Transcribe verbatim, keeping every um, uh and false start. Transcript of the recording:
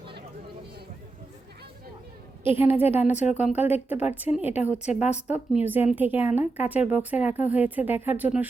এখানে যে ডাইনোসরের কঙ্কাল দেখতে পাচ্ছেন, এটা হচ্ছে বাস্তব মিউজিয়াম থেকে আনা, কাচের বক্সে রাখা হয়েছে দেখার জন্য।